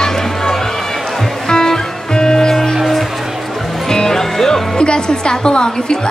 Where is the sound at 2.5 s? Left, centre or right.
Centre.